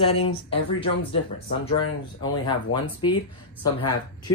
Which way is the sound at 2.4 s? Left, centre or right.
Centre.